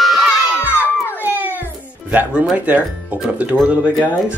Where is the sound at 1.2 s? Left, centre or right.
Right.